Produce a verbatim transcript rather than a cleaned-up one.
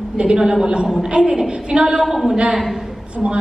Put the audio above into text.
Hindi, binola-bola ko muna. Ay, hindi, hindi. Finollow ko muna sa mga.